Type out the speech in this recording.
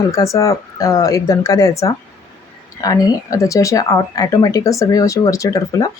हलकासा एक दणका द्यायचा आणि त्याचे असे ॲटोमॅटिकच सगळे असे वरचे टरफलं.